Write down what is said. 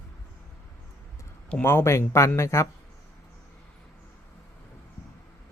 ผมเอาแบ่งปันนะครับ